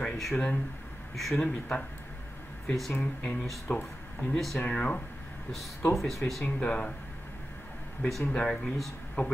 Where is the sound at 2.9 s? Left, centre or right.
Centre.